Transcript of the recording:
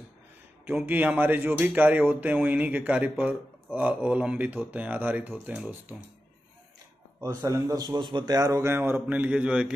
क्योंकि हमारे जो भी कार्य होते हैं वो इन्हीं के कार्य पर अवलंबित होते हैं, आधारित होते हैं दोस्तों। और शैलेंद्र सुबह सुबह तैयार हो गए हैं और अपने लिए जो है कि।